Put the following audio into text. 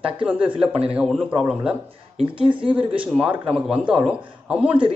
டக்குன்னு வந்து ஃபில்அப் பண்ணிடுங்க, ஒன்றும் ப்ராப்ளம் இல்லை. In case reverification mark நமக்கு வந்தாலும் அமௌண்ட்.